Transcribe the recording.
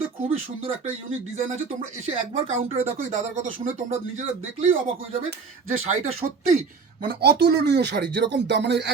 খুবই সুন্দর একটা ইউনিক ডিজাইন আছে। তোমরা এসে একবার কাউন্টারে দেখো, এই দাদার কথা শুনে তোমরা নিজেরা দেখলেই অবাক হয়ে যাবে যে শাড়িটা সত্যিই মানে অতুলনীয় শাড়ি, যেরকম দাম মানে।